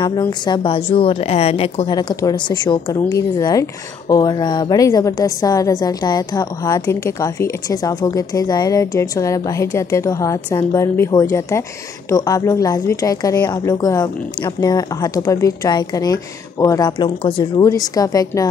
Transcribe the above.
आप लोगों के साथ बाजू और नेक वगैरह का थोड़ा सा शो करूँगी रिज़ल्ट, और बड़ा ही ज़बरदस्त सा रिज़ल्ट आया था। हाथ इनके काफ़ी अच्छे साफ़ हो गए थे। ज़ाहिर है जेंट्स वगैरह बाहर जाते हैं तो हाथ सनबर्न भी हो जाता है, तो आप लोग लाजमी ट्राई करें, आप लोग अपने हाथों पर भी ट्राई करें और आप लोगों को ज़रूर इसका इफेक्ट।